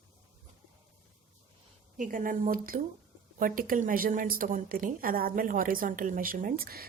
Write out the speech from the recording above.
ಈಗ ನಾನು ಮೊದಲು ವರ್ಟಿಕಲ್ ಮೆಷರ್ಮೆಂಟ್ಸ್ ತೊಗೊತೀನಿ, ಅದಾದಮೇಲೆ ಹಾರಿಸಾಂಟಲ್ ಮೆಷರ್ಮೆಂಟ್ಸ್.